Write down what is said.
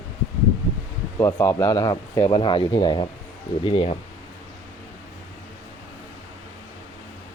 ตรวจสอบแล้วนะครับ เจอปัญหาอยู่ที่ไหนครับ อยู่ที่นี่ครับ